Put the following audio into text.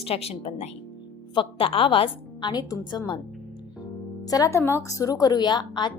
Distraction पण नाही, फक्त आवाज आणि तुमचं मन. चला तर मग सुरू करूया आज.